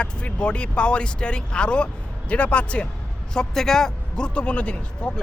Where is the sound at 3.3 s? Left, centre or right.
Centre.